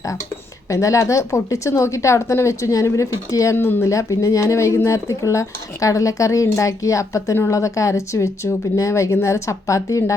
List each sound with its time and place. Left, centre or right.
0.7 s a woman's voice: left